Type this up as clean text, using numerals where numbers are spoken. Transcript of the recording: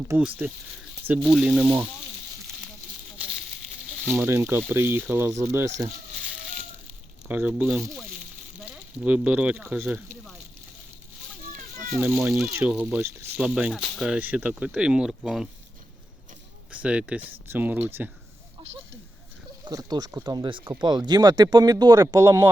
Капусти, цибулі нема. Маринка приїхала з Одеси. Каже, будемо вибирати, каже. Нема нічого, бачите, слабенько. Каже, ще такий, та й морква вон. Все якесь в цьому році. Картошку там десь копали. Діма, ти помідори поламав.